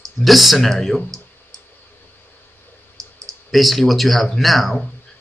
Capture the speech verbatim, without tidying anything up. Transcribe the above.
In this scenario, basically what you have now